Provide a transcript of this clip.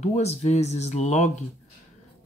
Duas vezes log.